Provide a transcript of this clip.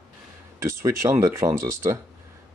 To switch on the transistor,